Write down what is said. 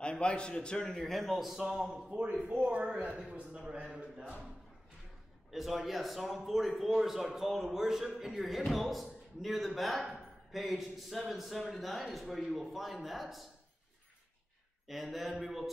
I invite you to turn in your hymnal, Psalm 44, I think was the number I had written down. Psalm 44 is our call to worship. In your hymnals, near the back, page 779 is where you will find that. And then we will